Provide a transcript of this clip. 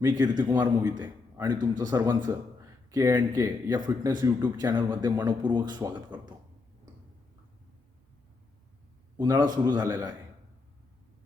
मी कीर्तिकुमार मोहिते आणि तुमचं सर्वांचं K&K या फिटनेस यूट्यूब चॅनलमध्ये मनपूर्वक स्वागत करतो. उन्हाळा सुरू झालेला आहे.